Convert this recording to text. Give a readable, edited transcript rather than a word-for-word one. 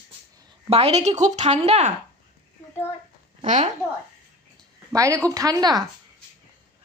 বাইরে কি খুব ঠান্ডা? হ্যাঁ, বাইরে খুব ঠান্ডা।